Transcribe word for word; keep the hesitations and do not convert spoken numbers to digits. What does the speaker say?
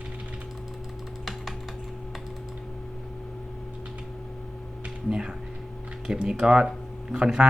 เนี่ยค่ะ เกมนี้ก็ค่อนข้าง